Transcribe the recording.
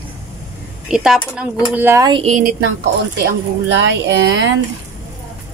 Itapon ang gulay, init ng kaunti ang gulay, and